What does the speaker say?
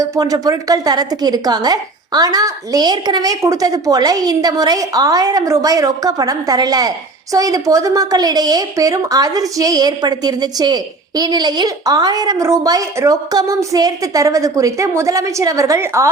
போன்ற பொருட்கள் தரத்துக்கு இருக்காங்க. ஆனா ஏற்கனவே கொடுத்தது போல இந்த முறை 1000 ரூபாய் ரொக்க பணம் தரல. சோ இது பொதுமக்களிடையே பெரும் அதிர்ச்சியை ஏற்படுத்தியிருந்துச்சு. இந்நிலையில் 1000 ரூபாய் ரொக்கமும் சேர்த்து தருவது குறித்து முதலமைச்சர் அவர்கள்